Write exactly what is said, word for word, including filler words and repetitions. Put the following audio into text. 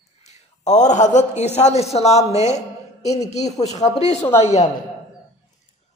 और हज़रत ईसा अलैहिस्सलाम ने इनकी खुशखबरी सुनाई हमें।